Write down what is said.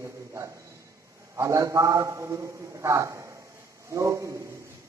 अलंकार पुनरुक्ति प्रकार है, क्योंकि।